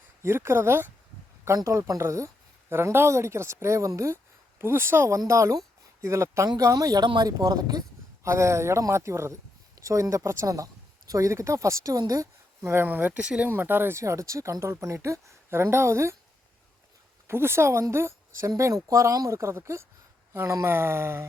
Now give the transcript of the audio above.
இருக்கிறத கண்ட்ரோல் பண்ணுறது. ரெண்டாவது அடிக்கிற ஸ்ப்ரே வந்து புதுசாக வந்தாலும் இதில் தங்காமல் இடம் மாறி போகிறதுக்கு அதை இடம் மாற்றி விடுறது. ஸோ இந்த பிரச்சனை தான். ஸோ இதுக்கு தான் ஃபஸ்ட்டு வந்து வெர்டிசீலியம் மெட்டாரைஸையும் அடித்து கண்ட்ரோல் பண்ணிவிட்டு, ரெண்டாவது புதுசாக வந்து செம்பேன் உட்காராமல் இருக்கிறதுக்கு நம்ம.